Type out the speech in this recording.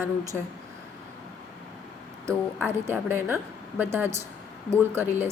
છે. તો આ રીતે આપણે એના બધા જ બોલ કરી.